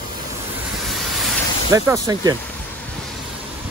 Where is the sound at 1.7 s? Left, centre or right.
Centre.